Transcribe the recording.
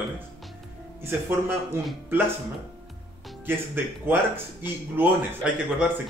Y se forma un plasma que es de quarks y gluones. Hay que acordarse